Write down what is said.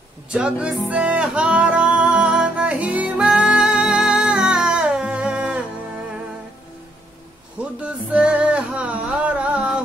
जग से हारा नहीं मैं, खुद से हारा।